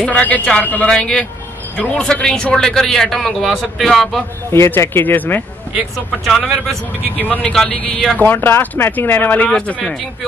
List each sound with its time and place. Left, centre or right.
0.0 s speech: centre
4.5 s speech: left
6.4 s speech: centre
7.2 s speech: left
7.4 s speech: centre
7.7 s speech: centre